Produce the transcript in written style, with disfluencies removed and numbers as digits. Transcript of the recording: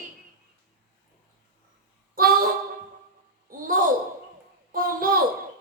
Qu, lu, qulu.